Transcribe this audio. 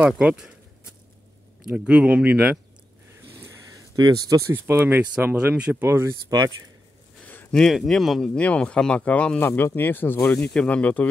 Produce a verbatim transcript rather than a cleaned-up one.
Parakot na grubą linę. Tu jest dosyć sporo miejsca, możemy się położyć spać. Nie, nie mam, nie mam hamaka, mam namiot, nie jestem zwolennikiem namiotu.